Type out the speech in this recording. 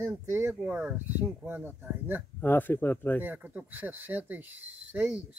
Aposentei agora, 5 anos atrás, né? Ah, 5 anos atrás. É, que eu tô com 66,